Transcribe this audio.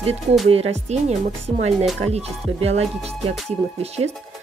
Цветковые растения максимальное количество биологически активных веществ.